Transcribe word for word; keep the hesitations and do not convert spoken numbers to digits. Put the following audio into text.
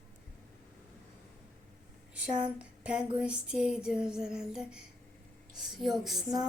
Şu an Penguin City'ye gidiyoruz herhalde. Yok, Snow.